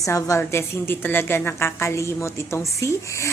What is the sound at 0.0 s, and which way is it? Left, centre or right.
A woman's voice, left.